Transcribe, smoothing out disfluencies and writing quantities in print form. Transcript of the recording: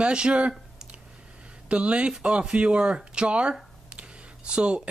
Measure the length of your jar. So